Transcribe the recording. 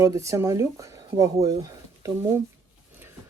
Родиться малюк вагою, тому.